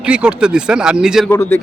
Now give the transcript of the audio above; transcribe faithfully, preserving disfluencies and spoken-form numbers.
বিক্রি করতে দিছেন আর নিজের গরু।